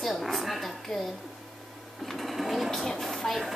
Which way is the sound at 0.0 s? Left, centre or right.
Centre.